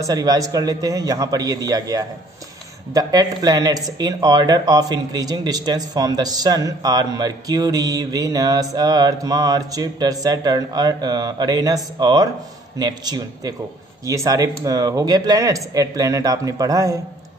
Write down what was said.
सा रिवाइज कर लेते हैं। यहाँ पर ये दिया गया है, the eight planets in order of increasing distance from the sun are Mercury, Venus, Earth, Mars, Jupiter, Saturn, Uranus और नेपच्यून। देखो ये सारे हो गए प्लैनेट्स, 8 प्लैनेट आपने पढ़ा है।